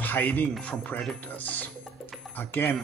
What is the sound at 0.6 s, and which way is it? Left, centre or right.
Speech, left.